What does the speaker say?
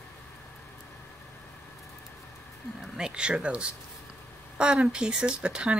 Make sure those bottom pieces, the tiny